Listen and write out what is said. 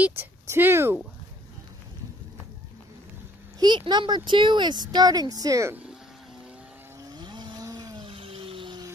Heat 2. Heat number 2 is starting soon.